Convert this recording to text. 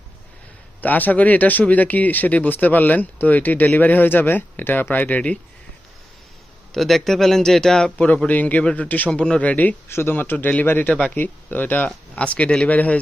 তো আশা করি এটার সুবিধা কি সেটি বুঝতে পারলেন। তো এটি ডেলিভারি হয়ে যাবে, এটা প্রায় রেডি। তো দেখতে পেলেন যে এটা পুরোপুরি ইনকিউবেটরটি সম্পূর্ণ রেডি, শুধুমাত্র ডেলিভারিটা বাকি। তো এটা আজকে ডেলিভারি হয়ে।